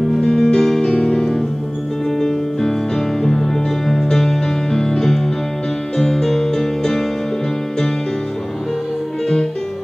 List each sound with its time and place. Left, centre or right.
0.2 s music: centre